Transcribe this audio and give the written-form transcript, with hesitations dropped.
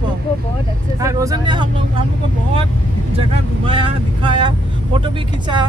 को बहुत अच्छे से हाँ, रोजन ने हम लोग को बहुत जगह घुमाया, दिखाया, फोटो भी खींचा।